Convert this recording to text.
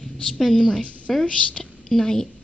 Spend my first night.